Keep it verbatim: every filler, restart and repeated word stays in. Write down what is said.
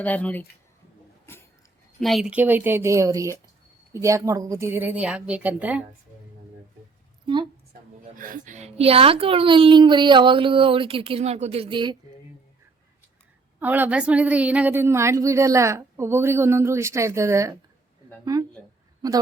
ಅದಾರ ನೋಡಿ. ನಾ ಇದಕ್ಕೆ ಬೈತಾ ಇದ್ದೆ ಅವರಿಗೆ, ಇದು ಯಾಕೆ ಮಾಡ್ಕೋತಿದ್ದೀರಿ, ಇದು ಯಾಕೆ ಬೇಕಂತ. ಹಾಂ, ಯಾಕೆ ಅವಳ ಮೇಲೆ ನಿಂಗೆ ಬರೀ ಯಾವಾಗಲೂ ಅವಳು ಕಿರಿಕಿರಿ ಮಾಡ್ಕೋತಿರ್ತಿ? ಅವಳು ಅಭ್ಯಾಸ ಮಾಡಿದ್ರೆ ಏನಾಗತ್ತೆ? ಇದು ಮಾಡಿ ಬಿಡಲ್ಲ. ಒಬ್ಬೊಬ್ರಿಗೆ ಒಂದೊಂದ್ರು ಇಷ್ಟ ಇರ್ತದೆ. ಹ್ಞೂ ಮತ್ತು.